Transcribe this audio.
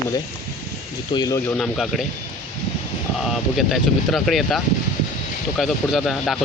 मध्ये जितो इलो घेऊन आमकाकडे. बघूया, त्याचो मित्राकडे येता तो काय तो पुढचा दाखव.